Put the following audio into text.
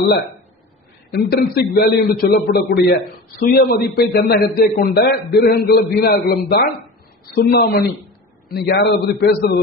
அல்ல. Intrinsic value என்று சொல்லப்படக்கூடிய சுய மதிப்பை தன்னகத்தே கொண்ட திர்ஹங்களும் தீனார்களும் தான் சுண்ணாமணி. இன்னைக்கு யாரும் அதை பத்தி பேசுறது.